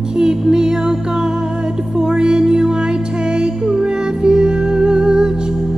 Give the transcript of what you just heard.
Keep me, O God, for in you I take refuge.